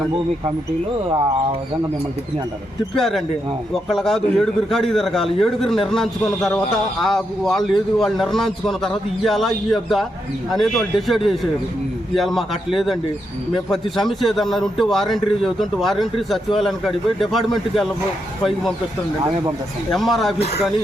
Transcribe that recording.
భూమి కమిటీలు ఆ విధంగా మిమ్మల్ని తిప్పినాయి అంటారు. తిప్పారండి. ఒక్కళ్ళు కాదు, ఏడుగురు కాడికి తిరగాలి. ఏడుగురు నిర్ణయించుకున్న తర్వాత వాళ్ళు ఏది వాళ్ళు నిర్ణయించుకున్న తర్వాత ఇయ్యాలా ఇయ్యొద్దా అనేది వాళ్ళు డిసైడ్ చేసేది. ఇవాళ మాకు అట్లేదండి. మేము ప్రతి సమస్య ఏదన్నా ఉంటే వారంటరీ చెబుతుంటే వారంటరీ సచివాలయానికి అడిగిపోయి డిపార్ట్మెంట్కి పైకి పంపిస్తుంది. ఆమె పంపిస్తాం. ఎంఆర్ ఆఫీస్ కానీ.